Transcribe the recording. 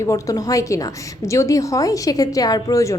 পরিবর্তন হয় কিনা। যদি হয় সেক্ষেত্রে আর প্রয়োজন।